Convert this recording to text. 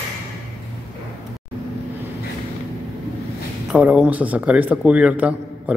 Ahora vamos a sacar esta cubierta para